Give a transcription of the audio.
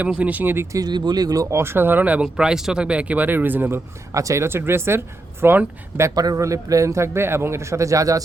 এবং ফিনিশিংয়ের দিক থেকে যদি বলি, এগুলো অসাধারণ এবং প্রাইসটাও থাকবে একেবারে রিজনেবল। আচ্ছা, এটা হচ্ছে ড্রেসের ফ্রন্ট, ব্যাক পার্টের টোটালি প্লেন থাকবে এবং এটার সাথে যা যা আছে।